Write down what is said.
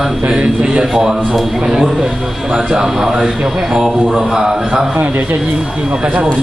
ท่านเป็นวิทยากรทรงคุณวุฒิมาจากมหาวิทยาลัยม.บูรพานะครับ เดี๋ยวจะยิงออกไปถ้า